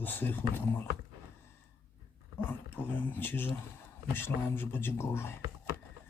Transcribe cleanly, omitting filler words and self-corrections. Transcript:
Syfu tam, ale powiem Ci, że myślałem, że będzie gorzej.